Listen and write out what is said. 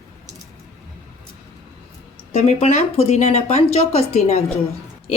તમે પણ આ ફુદીનાના પાન ચોક્કસથી નાખજો.